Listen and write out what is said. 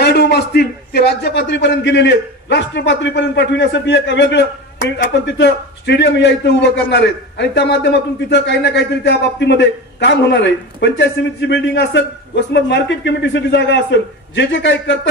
खेळाडू असतील ते राज्य पातळीपर्यंत गेलेले आहेत. राष्ट्र पातळीपर्यंत पाठविण्यासाठी एक वेगळं आपण तिथं स्टेडियम या इथं उभं करणार आहेत आणि त्या माध्यमातून तिथं काही ना काहीतरी त्या बाबतीमध्ये काम होणार आहे. पंचायत समितीची बिल्डिंग असेल, वसमत मार्केट कमिटीसाठी जागा असेल, जे जे काही करता.